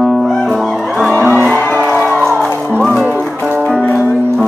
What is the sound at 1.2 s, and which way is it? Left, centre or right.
Music, right.